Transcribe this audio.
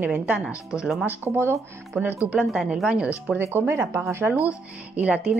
Ventanas, pues lo más cómodo, poner tu planta en el baño después de comer, apagas la luz y la tienes.